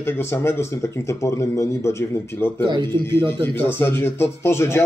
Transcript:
Tego samego z tym takim topornym menu, badziewnym pilotem. Tak, i tym pilotem i w zasadzie to, że działa.